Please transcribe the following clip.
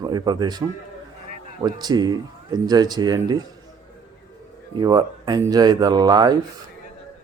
ఈ ప్రదేశం. వచ్చి ఎంజాయ్ చేయండి. You are enjoy the life.